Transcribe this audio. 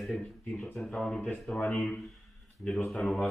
Týmto centrálnym testovaním, kde dostanú